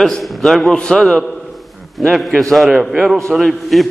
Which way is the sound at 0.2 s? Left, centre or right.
Centre.